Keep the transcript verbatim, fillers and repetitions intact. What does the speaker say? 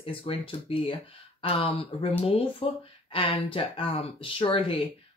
Is going to be um, removed, and um, surely.